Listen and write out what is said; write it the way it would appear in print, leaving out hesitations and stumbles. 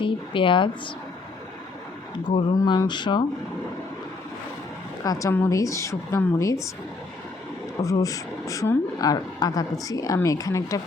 পেঁয়াজ, গরুর মাংস, কাঁচামরিচ, শুকনো মরিচ, রসুন আর আদা কুচি। আমি এখানে একটা